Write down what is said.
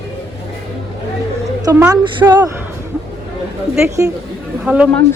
তো মাংস দেখি, ভালো মাংস।